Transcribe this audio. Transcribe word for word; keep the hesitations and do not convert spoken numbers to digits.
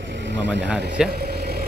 Mamanya Haris ya.